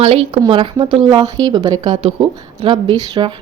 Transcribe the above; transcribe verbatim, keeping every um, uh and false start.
அலைக்கும் வரஹ்மத்துல்லாஹி வபரகாத்துஹு. ரப்பி ஷ்ரஹ்.